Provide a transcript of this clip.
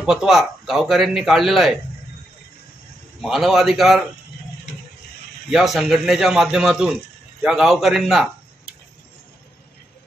फतवा गावकऱ्यांनी काढलेला आहे. मानव अधिकार या संघटनेच्या माध्यमातून या गावकऱ्यांना.